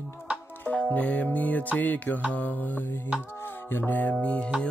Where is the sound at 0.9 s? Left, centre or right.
Left.